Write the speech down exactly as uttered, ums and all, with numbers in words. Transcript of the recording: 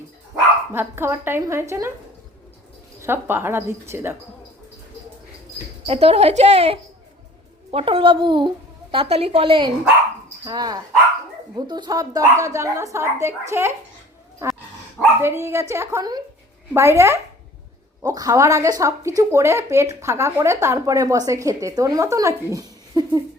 ভাত খাওয়ার টাইম হয়েছে না? সব পাহারা দিচ্ছে দেখো। এ তোর হয়েছে পটল বাবু, তাড়াতাড়ি কলেন। হ্যাঁ, ভুতু সব দরজা জানলা সব দেখছে, বেরিয়ে গেছে এখন বাইরে। ও খাওয়ার আগে সব কিছু করে পেট ফাঁকা করে তারপরে বসে খেতে, তোর মতো নাকি?